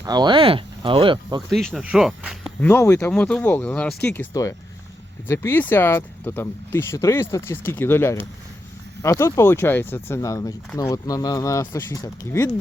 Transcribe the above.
Але фактично, що? Новий там мотоблок зараз скільки стоїть? За 50, то там 1300 чи скільки долярів. А тут виходить ціна, ну, от на 160 від.